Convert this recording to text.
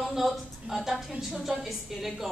Don't know adopting children is illegal.